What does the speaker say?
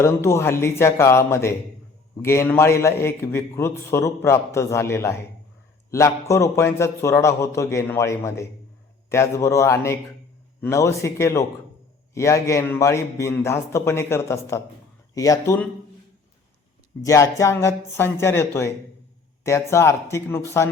परंतु हल्लीच्या काळामध्ये गेनमाळीला एक विकृत स्वरूप प्राप्त झालेलं आहे. लाखो रुपयांचा चुराडा होतो गेनमाळीमध्ये. त्याचबरोबर अनेक नवशिके लोक या गेनमाळी बिनधास्तपणे करत असतात. यातून ज्याच्या अंगात संचार येतोय त्याचं आर्थिक नुकसान.